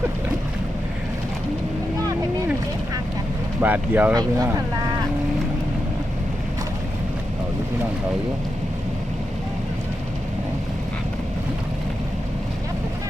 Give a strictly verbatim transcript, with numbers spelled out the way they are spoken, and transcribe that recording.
ยอดให้แม่ได้ห่างกัน บาทเดียวครับพี่น้อง เขาอยู่พี่น้องเขาอยู่ ยับขึ้นมา